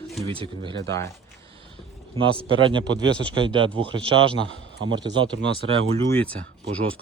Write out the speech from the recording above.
Дивіться, як він виглядає. У нас передня подвісочка йде двохричажна, амортизатор у нас регулюється по жорсткості.